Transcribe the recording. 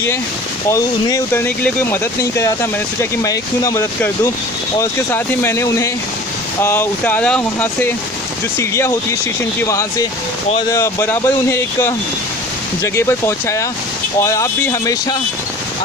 और उन्हें उतरने के लिए कोई मदद नहीं कर रहा था। मैंने सोचा कि मैं क्यों ना मदद कर दूं, और उसके साथ ही मैंने उन्हें उतारा वहाँ से, जो सीढ़ियाँ होती है स्टेशन की वहाँ से, और बराबर उन्हें एक जगह पर पहुँचाया। और आप भी हमेशा।